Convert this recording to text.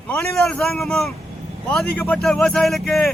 மாநில அரசாங்கமும் பாதிக்கப்பட்ட விவசாயிகளுக்கு.